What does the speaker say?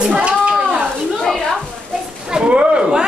Whoa!